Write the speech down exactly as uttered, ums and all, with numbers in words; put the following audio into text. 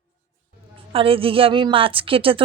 আর এদিকে আমি মাছ কেটে তো।